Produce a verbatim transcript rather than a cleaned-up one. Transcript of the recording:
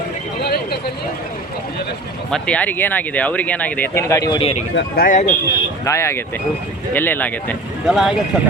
ಮತ್ತೆ ಯಾರಿಗೆ ಏನಾಗಿದೆ? ಅವ್ರಿಗೆ ಏನಾಗಿದೆ? ಎತ್ತಿನ ಗಾಡಿ ಹೊಡಿಯೋರಿಗೆ? ಗಾಯ ಆಗೈತೆ. ಗಾಯ ಆಗೈತೆ. ಎಲ್ಲೆಲ್ಲ ಆಗೈತೆ? ಎಲ್ಲ ಆಗೈತೆ ಸರ್.